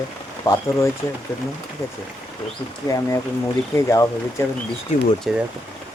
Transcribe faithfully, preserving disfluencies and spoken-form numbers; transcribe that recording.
পাথর রয়েছে ওর জন্য, ঠিক আছে। তো ওষুধ খেয়ে আমি এখন মুড়ি খেয়ে যাওয়া ভেবেছি। এখন বৃষ্টি পড়ছে দেখো।